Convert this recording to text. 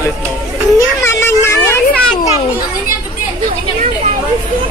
Ini mamanya.